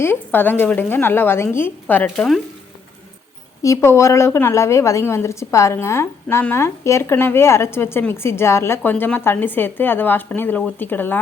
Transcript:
வதங்க விடுங்க. நல்லா வதங்கி வரட்டும். இப்போ ஓரளவுக்கு நல்லாவே வதங்கி வந்துருச்சு பாருங்கள். நாம் ஏற்கனவே அரைச்சி வச்ச மிக்சி ஜாரில் கொஞ்சமாக தண்ணி சேர்த்து அதை வாஷ் பண்ணி இதில் ஊற்றிக்கிடலாம்.